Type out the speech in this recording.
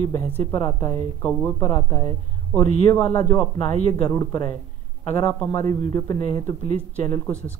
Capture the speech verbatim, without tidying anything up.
भैंसे पर आता है, कौवे पर आता है, और ये वाला जो अपना है ये गरुड़ पर है। अगर आप हमारे वीडियो पर नए हैं तो प्लीज़ चैनल को सब्सक्राइब।